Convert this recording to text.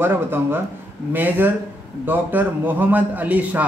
दोबारा बताऊंगा, major doctor Mohammad Ali Shah.